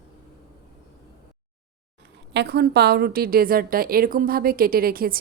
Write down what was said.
এখন পাউরুটির ডেজার্টটা এরকমভাবে কেটে রেখেছি।